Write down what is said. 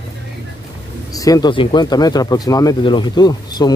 150 metros aproximadamente de longitud. Son